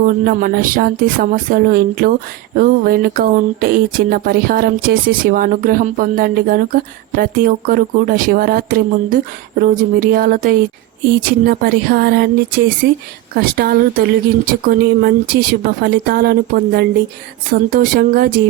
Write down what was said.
ఉన్న మనశ్శాంతి సమస్యలు ఇంట్లో వెనుక ఉంటే ఈ చిన్న పరిహారం చేసి శివానుగ్రహం పొందండి. గనుక ప్రతి ఒక్కరు కూడా శివరాత్రి ముందు రోజు మిరియాలతో ఈ చిన్న పరిహారాన్ని చేసి కష్టాలు తొలగించుకొని మంచి శుభ ఫలితాలను పొందండి. సంతోషంగా.